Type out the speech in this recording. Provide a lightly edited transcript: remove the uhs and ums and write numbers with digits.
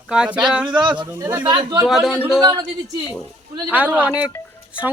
কাঁচরা, দোয়াদণ্ড, আরও অনেক।